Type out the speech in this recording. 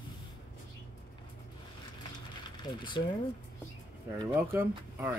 Thank you, sir. Very welcome. All right.